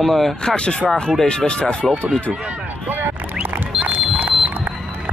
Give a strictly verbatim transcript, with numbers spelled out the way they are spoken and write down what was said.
Dan uh, ga ik ze eens vragen hoe deze wedstrijd verloopt tot nu toe.